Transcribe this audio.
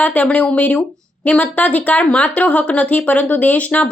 તેમણે ઉમેર્યું કે મતાધિકાર માત્ર હક નથી, પરંતુ દેશના